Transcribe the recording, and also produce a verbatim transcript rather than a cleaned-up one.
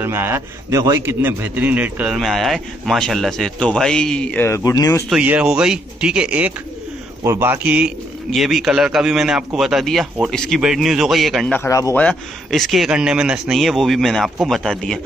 में आया है। देखो भाई कितने बेहतरीन रेड कलर में आया है माशाल्लाह से। तो भाई गुड न्यूज़ तो ये हो गई, ठीक है, एक। और बाकी ये भी कलर का भी मैंने आपको बता दिया। और इसकी बैड न्यूज़ हो गई, एक अंडा ख़राब हो गया, इसके एक अंडे में नस नहीं है, वो भी मैंने आपको बता दिया।